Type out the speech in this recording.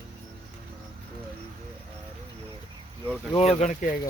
3, 4, 5, 6, 7, 7 ಗಣಕೆ. 7 ಗಣಕೆ ಆಗ್ಯಾವ.